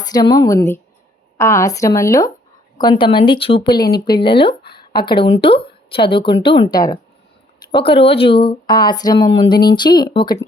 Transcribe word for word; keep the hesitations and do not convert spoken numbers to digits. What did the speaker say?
ఆశ్రమం ఉంది. ఆ ఆశ్రమంలో కొంతమంది చూపు లేని పిల్లలు అక్కడ ఉంటూ చదువుకుంటూ ఉంటారు. ఒకరోజు ఆ ఆశ్రమం ముందు నుంచి ఒక.